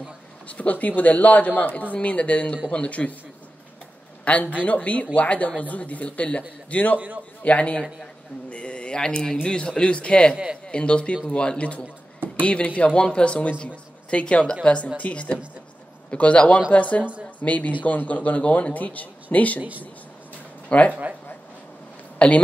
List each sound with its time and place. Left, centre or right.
0.5 s speech: left
4.2 s a sound: left
4.6 s speech: left
10.3 s speech: centre
10.7 s a man's voice: centre
20.6 s speech: left
22.2 s speech: left